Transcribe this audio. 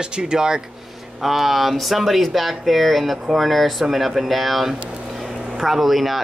Too dark. Somebody's back there in the corner swimming up and down. Probably not.